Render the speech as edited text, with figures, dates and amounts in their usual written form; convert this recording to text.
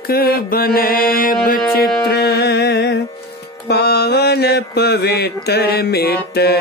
बने बचित्र, पावन पवित्र मित्र।